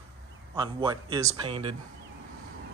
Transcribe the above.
on what is painted.